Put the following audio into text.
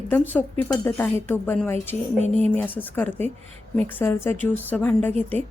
एकदम सोपी पद्धत आहे तूप बनवायची. मी नेहमी असंच करते. मिक्सरचं ज्यूसचं भांडं घेते.